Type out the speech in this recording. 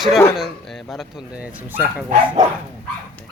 싫어하는 마라톤 대회 지금 시작하고 있습니다. 네.